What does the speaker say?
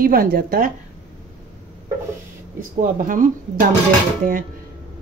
बन जाता है। इसको अब हम दम दे देते हैं।